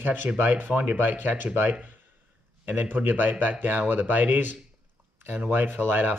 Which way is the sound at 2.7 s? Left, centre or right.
Right.